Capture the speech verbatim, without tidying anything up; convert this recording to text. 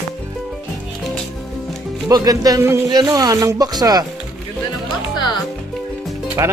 Ba, ganda ng ano ah, ng box ah. Ganda ng box ah. Parang